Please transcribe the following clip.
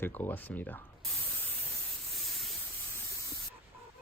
될 것 같습니다.